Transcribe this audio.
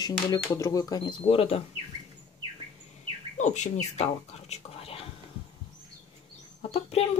Очень далеко, другой конец города. Ну, в общем, не стало, короче говоря. А так прям.